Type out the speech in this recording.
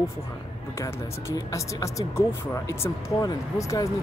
Go for her regardless, okay? I still go for her. It's important. Most guys need